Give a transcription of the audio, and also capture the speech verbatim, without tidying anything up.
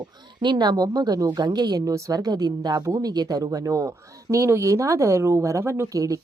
ನಿನ್ನ ಮೊಮ್ಮಗನು ಗಂಗೆಯನ್ನು ಸ್ವರ್ಗದಿಂದ ಭೂಮಿಗೆ ತರುವನು. ನೀನು ಏನಾದರೂ ವರವನ್ನು ಕೇಳಿ.